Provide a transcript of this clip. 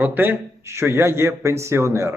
Про те, що я є пенсіонером.